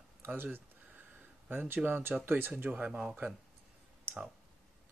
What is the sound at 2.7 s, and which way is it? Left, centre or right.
Speech, right.